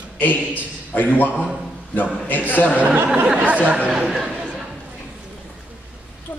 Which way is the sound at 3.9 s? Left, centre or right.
Centre.